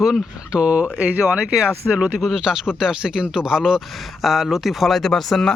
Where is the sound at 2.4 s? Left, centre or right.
Right.